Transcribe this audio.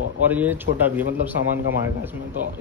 और ये छोटा भी है, मतलब सामान कम आएगा इसमें। तो।